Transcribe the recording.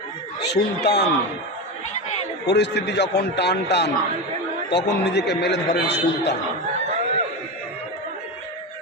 সুলতান, পরিস্থিতি যখন টান টান তখন নিজেকে মেলে ধরেন সুলতান।